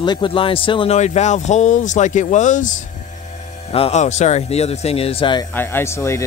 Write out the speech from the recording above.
Liquid line solenoid valve holes like it was. Oh, sorry. The other thing is I isolated.